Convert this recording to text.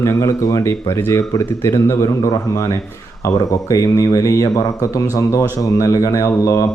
ഞങ്ങൾക്ക് വേണ്ടി പരിചയപ്പെടുത്തി തരുന്നവരുണ്ട് റഹ്മാനെ. അവർക്കൊക്കെയും നീ വലിയ ബറക്കത്തും സന്തോഷവും നൽകണേ അല്ലാ.